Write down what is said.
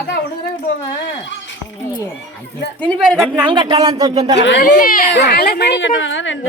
எத்தனை பேர் கட்டினாலும் கட்டலாம் சொந்தம்.